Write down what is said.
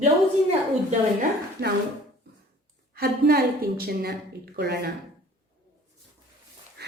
ಬ್ಲೌಸಿನ ಉದ್ದವನ್ನು ನಾವು 14 ಇಂಚನ್ನು ಇಟ್ಕೊಳ್ಳೋಣ.